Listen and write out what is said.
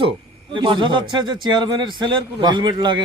বোঝা যাচ্ছে যে চেয়ারম্যানের ছেলের কোনো হেলমেট লাগে।